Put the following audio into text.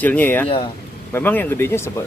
Kecilnya ya. Iya. Memang yang gedenya